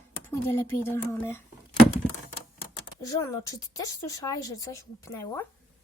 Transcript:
Pójdę lepiej do żony. Żono, czy ty też słyszałaś, że coś łupnęło?